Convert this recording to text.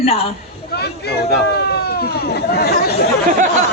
না।